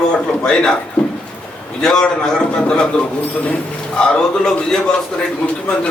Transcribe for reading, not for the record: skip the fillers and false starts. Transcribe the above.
Hotel పైన విజయవాడ నగర పెద్దలందరూ కూర్చుని ఆ రోజుల్లో విజయభాస్కర్ రెడ్డి ముఖ్యమంత్రి.